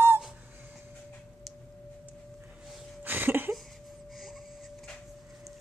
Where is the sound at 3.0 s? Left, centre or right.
Right.